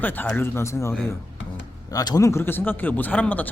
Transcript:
다 알려준다는 생각을 해요. 아, 저는 그렇게 생각해요. 뭐 사람마다.